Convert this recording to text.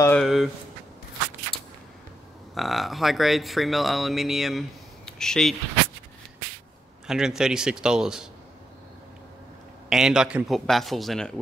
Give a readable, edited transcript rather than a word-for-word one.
So, high grade 3mm aluminium sheet, $136. And I can put baffles in it.